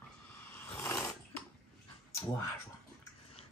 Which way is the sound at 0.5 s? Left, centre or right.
Centre.